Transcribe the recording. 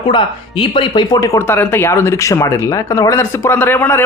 ಕೂಡ ಈ ಪರಿ ಪೈಪೋಟಿ ಕೊಡ್ತಾರೆ ಅಂತ ಯಾರು ನಿರೀಕ್ಷೆ ಮಾಡಿರಲಿಲ್ಲ. ಯಾಕಂದ್ರೆ ಹೊಳೆ ನರಸೀಪುರ ಅಂದ್ರೆ ರೇವಣ್ಣ.